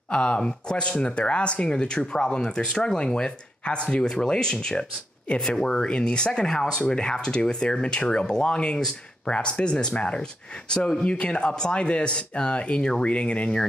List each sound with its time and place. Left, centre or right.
0.1 s speech: left